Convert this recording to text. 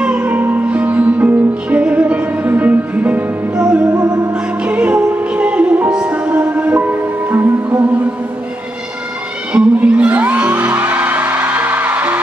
행복해요. 그걸 빌어요. 기억해요. 사랑했던 걸 우리.